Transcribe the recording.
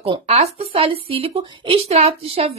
Com ácido salicílico e extrato de chá.